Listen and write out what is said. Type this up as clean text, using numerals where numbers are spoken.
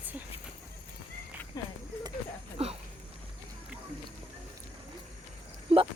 বা।